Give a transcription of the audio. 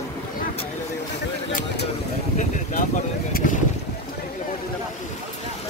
சாப்பாடு.